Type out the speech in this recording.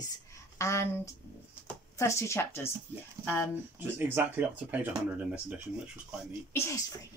And first two chapters. Yeah. Which is exactly up to page 100 in this edition, which was quite neat. Yes, very.